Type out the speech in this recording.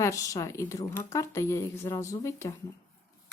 Перша і друга карта, я їх зразу витягну.